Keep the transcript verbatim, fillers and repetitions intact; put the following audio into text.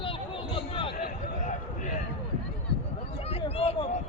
Голову.